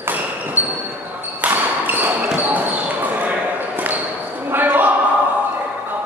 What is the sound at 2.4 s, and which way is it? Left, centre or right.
Basketball bounce, right.